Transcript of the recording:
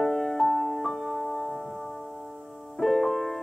(no speech)